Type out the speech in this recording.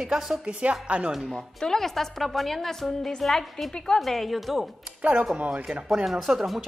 Caso que sea anónimo. Tú lo que estás proponiendo es un dislike típico de YouTube. Claro, como el que nos ponen a nosotros muchas